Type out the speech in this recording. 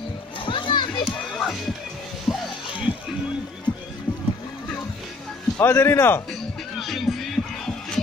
Hajde Rina!